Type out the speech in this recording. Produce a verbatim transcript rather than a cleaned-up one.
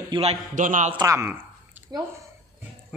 You like Donald Trump? No.